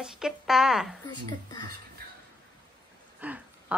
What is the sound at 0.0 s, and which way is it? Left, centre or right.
Speech, centre.